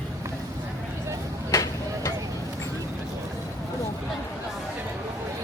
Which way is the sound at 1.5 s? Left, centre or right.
Left.